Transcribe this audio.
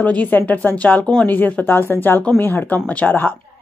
Pathology centre संचालकों और निजी अस्पताल संचालकों में हड़कंप मचा रहा।